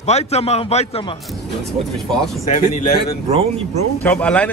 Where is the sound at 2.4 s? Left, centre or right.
Left.